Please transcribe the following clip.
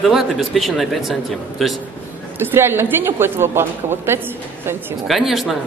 Лад обеспечен на 5 сантим. То есть реальных денег у этого банка вот 5 сантимов. Конечно.